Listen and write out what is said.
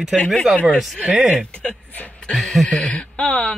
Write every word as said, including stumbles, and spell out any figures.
Taking this out for a spin. Um.